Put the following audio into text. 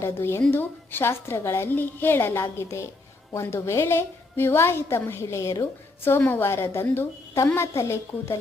ಎಂದು ಶಾಸ್ತ್ರಗಳಲ್ಲಿ ಹೇಳಲಾಗಿದೆ. ಒಂದು ವೇಳೆ ವಿವಾಹಿತ ಮಹಿಳೆಯರು ಸೋಮವಾರದಂದು ತಮ್ಮ ತಲೆ ಕೂದಲನ್ನು.